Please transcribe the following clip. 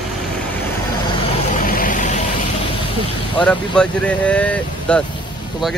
और अभी बज रहे हैं 10, सुबह के।